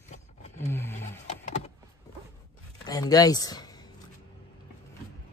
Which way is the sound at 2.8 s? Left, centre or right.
Centre.